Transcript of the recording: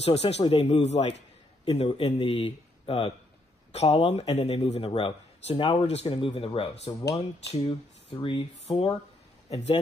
So essentially they move like in the column, and then they move in the row. So now we're just going to move in the row. So 1, 2, 3, 4, and then